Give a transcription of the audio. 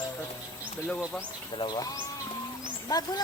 Dalawa pa? Dalawa. Bago.